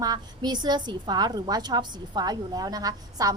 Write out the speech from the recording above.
มากๆ มีเสื้อสีฟ้าหรือว่าชอบสีฟ้าอยู่แล้วนะคะสา